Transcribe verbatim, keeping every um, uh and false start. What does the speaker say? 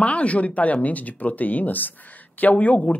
Majoritariamente de proteínas, que é o iogurte.